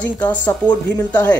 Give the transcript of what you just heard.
का सपोर्ट भी मिलता है।